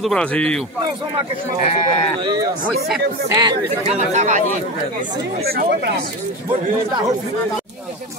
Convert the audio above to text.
Do Brasil. Foi 100%, chama Savadinho.